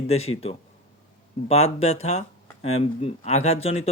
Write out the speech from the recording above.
নির্দেশিত। বাত ব্যথা, আঘাতজনিত।